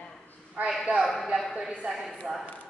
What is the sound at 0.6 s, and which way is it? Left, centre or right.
Speech, right.